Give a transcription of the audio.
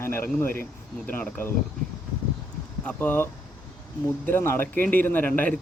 ഞാൻ ഇറങ്ങുന്നവരെയും മുദ്ര നടക്കാതെ പോയത്. അപ്പോൾ മുദ്ര നടക്കേണ്ടിയിരുന്ന 2000.